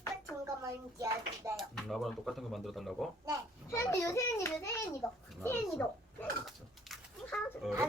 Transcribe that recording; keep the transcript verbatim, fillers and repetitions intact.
똑같은 거 만들어주세요. 음, 라바랑 똑같은 거 만들어 달라고? 네. 세연이도, 세연이도, 세연이도, 음, 세연이도. 알았어. 어,